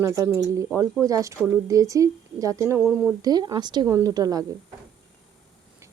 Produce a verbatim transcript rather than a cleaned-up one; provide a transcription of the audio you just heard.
Mainly অল্প just হলুদ দিয়েছি, যাতে না ওর মধ্যে আষ্টে গন্ধটা লাগে।